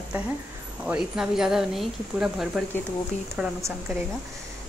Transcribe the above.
है, और इतना भी ज़्यादा नहीं कि पूरा भर भर के, तो वो भी थोड़ा नुकसान करेगा।